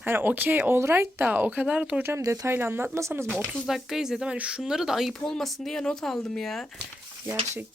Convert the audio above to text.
Hani okey, alright da o kadar da hocam detaylı anlatmasanız mı? 30 dakika izledim. Hani şunları da ayıp olmasın diye not aldım ya. Gerçekten.